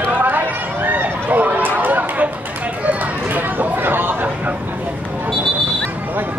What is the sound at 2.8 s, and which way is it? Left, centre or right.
Chatter, right.